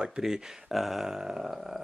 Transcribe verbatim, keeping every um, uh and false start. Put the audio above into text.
Pri.